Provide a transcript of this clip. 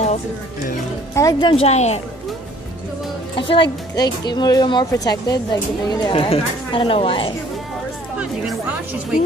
Yeah. I like them giant. I feel like you're more protected, like the bigger they are. I don't know why. You're gonna watch? She's waiting.